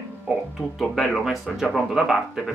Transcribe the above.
Ho tutto bello messo già pronto da parte per